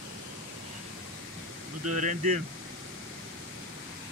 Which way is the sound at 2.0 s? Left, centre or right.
Right.